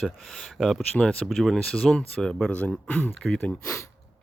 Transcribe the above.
Починається будівельний сезон, це березень, квітень.